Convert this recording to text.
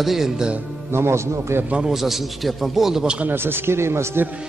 Endi namozini o'qiyapman, ro'zasini tutyapman, bo'ldi, boshqa narsasi kerak emas deb.